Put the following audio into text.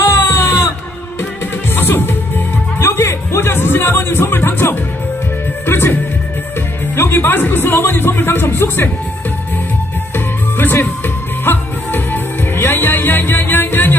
박수. 여기 모자 쓰신 아버님 선물 당첨. 그렇지. 여기 마스크 쓴 어머님 선물 당첨. 쑥색. 그렇지. 하. 야야야야야야야.